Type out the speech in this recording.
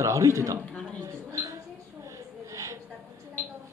歩いてた。歩いてた。